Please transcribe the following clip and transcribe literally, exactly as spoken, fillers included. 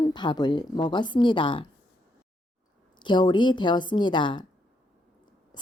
밥을 먹었습니다. 겨울이 되었습니다.